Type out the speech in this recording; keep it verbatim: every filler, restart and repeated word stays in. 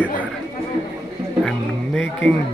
And making.